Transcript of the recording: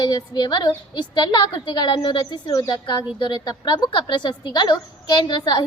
ತೇಜಸ್ವಿಯವರು ಇಷ್ಟೆಲ್ಲ ಕೃತಿಗಳನ್ನು ರಚಿಸಿರುವುದಕ್ಕಾಗಿ ದೊರೆತ ಪ್ರಮುಖ ಪ್ರಶಸ್ತಿಗಳು ಕೇಂದ್ರ.